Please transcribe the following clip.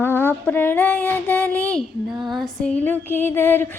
ಪ್ರಳಯದಲ್ಲಿ ನಾ ಸಿಲುಕಿದರು.